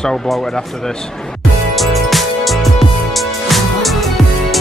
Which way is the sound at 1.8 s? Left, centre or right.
Centre.